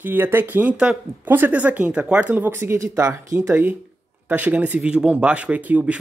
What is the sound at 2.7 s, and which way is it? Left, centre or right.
Speech, right.